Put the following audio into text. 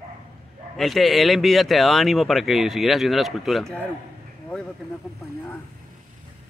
Él en vida te daba ánimo para que siguieras haciendo la escultura. Claro, obvio, porque me acompañaba.